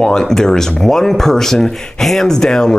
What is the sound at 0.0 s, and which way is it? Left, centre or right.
Speech, centre.